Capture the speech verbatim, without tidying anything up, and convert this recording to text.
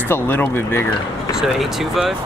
Just a little bit bigger. So eight two five?